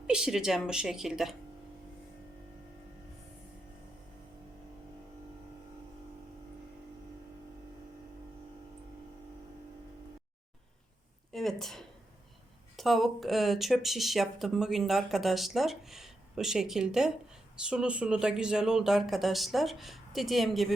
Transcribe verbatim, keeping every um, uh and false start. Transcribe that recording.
Pişireceğim bu şekilde. Evet. Tavuk çöp şiş yaptım bugün de arkadaşlar. Bu şekilde sulu sulu da güzel oldu arkadaşlar. Dediğim gibi.